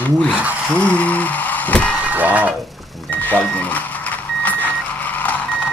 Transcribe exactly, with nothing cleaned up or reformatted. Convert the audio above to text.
Uh, la folie. Wow, kencang sekali teman-teman.